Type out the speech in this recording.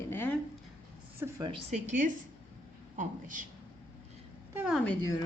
Yine 0, 8, 15. Devam ediyorum.